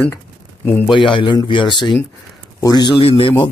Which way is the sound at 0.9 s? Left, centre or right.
Centre.